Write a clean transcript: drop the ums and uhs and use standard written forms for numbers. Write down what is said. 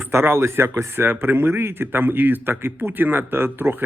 Старались якось примирити, там і так і Путіна трохи.